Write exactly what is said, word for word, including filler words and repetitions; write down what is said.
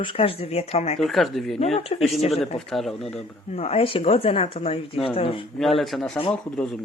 Już każdy wie, Tomek. To już każdy wie, nie? No oczywiście, że Ja się nie będę tak. powtarzał, no dobra. No, a ja się godzę na to, no i widzisz, to No, no. już. Ja lecę na samochód, rozumiem.